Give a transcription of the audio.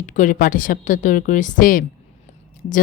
করে পাটিসাপটা তৈরি করে সেম।